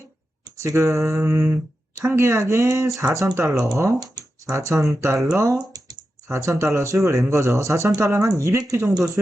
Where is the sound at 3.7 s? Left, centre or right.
Right.